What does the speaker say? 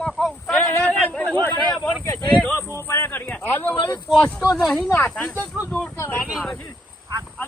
એ, એ, એ, શું કરે, બોલ કે છે? હાલો વળી પહોંચતો નહીં ને આથી કેટલું જોર કરે.